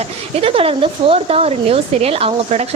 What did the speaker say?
இதை தொடர்ந்து ஃபோர்த்தாக ஒரு நியூ சீரியல் அவங்க ப்ரொடக்ஷன்.